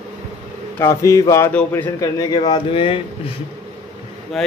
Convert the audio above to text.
काफ़ी बाद ऑपरेशन करने के बाद में।